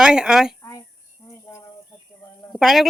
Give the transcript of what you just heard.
আয় আয়। পায়রাগুলো।